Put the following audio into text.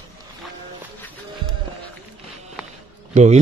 Loh, ini.